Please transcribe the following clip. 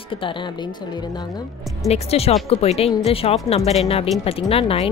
தரேன் அப்படின்னு சொல்லியிருந்தாங்க. நெக்ஸ்ட்டு ஷாப்க்கு போயிட்டு இந்த ஷாப் நம்பர் என்ன அப்படின்னு பார்த்தீங்கன்னா 9.